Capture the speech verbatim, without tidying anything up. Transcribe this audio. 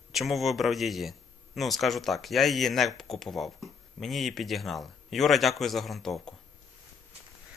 Чому вибрав її? Ну, скажу так, я її не купував. Мені її підігнали. Юра, дякую за ґрунтовку.